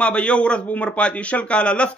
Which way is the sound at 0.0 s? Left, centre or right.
Left.